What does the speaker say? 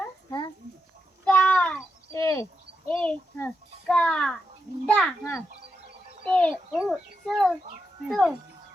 हा. का. ए. ए. हा. का दा. हा. ते उ स तो.